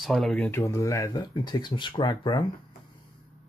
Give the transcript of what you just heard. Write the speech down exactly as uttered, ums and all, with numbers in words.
Highlight we're going to do on the leather. We can take some Skrag Brown.